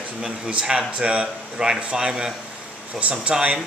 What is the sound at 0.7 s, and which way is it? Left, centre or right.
Speech, right.